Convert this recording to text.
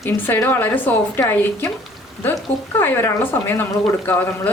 Inside വളരെ soft ആയിരിക്കും. ഇത് കുക്കായി വരാനുള്ള സമയം നമ്മൾ കൊടുക്കുക. നമ്മൾ